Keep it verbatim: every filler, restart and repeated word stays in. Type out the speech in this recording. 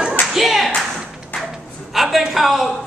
Yes! I've been called.